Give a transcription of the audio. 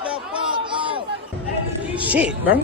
Shit, bro.